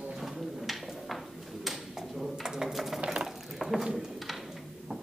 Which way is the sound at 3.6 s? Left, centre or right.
Centre.